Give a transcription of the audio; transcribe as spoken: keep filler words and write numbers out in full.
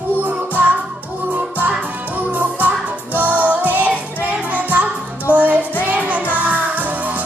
У руках, у руках, у руках, ноги в стременах, ноги в стременах.